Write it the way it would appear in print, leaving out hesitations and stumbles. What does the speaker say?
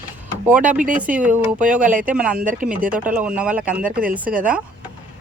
OWDC ఉపయోగాలు అయితే మన అందరికీ మిద్దె తోటలో ఉన్న వాళ్ళకి అందరికీ తెలుసు కదా.